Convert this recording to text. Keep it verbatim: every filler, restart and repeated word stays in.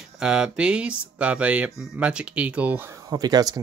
Uh, these are the Magic Eagle. Hope you guys can